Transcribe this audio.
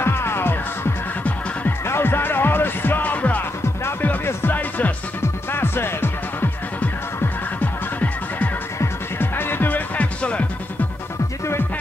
House. Now to all the Scarborough. Now big up your status. Massive. And you're doing excellent. You're doing